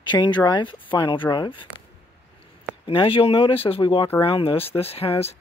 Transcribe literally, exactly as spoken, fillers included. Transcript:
Chain drive, final drive. And as you'll notice as we walk around this, this has